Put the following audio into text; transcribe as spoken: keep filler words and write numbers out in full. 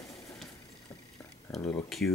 Our little cube.